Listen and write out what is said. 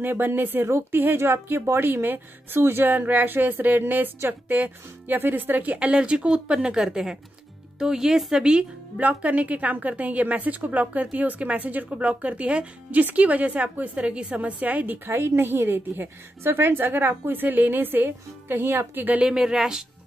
उन्हें बनने से रोकती है जो आपकी बॉडी में सूजन, रैशेस, रेडनेस, चकत्ते या फिर इस तरह की एलर्जी को उत्पन्न करते हैं। तो ये सभी ब्लॉक करने के काम करते हैं। ये मैसेज को ब्लॉक करती है, उसके मैसेंजर को ब्लॉक करती है, जिसकी वजह से आपको इस तरह की समस्याएं दिखाई नहीं देती है। सो फ्रेंड्स, अगर आपको इसे लेने से कहीं आपके गले में रैश